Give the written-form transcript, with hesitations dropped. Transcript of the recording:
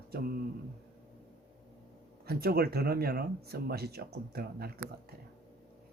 좀 한쪽을 더 넣으면 쓴맛이 조금 더 날 것 같아요.